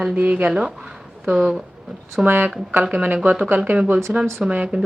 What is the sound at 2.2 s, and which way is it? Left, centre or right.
Speech, right.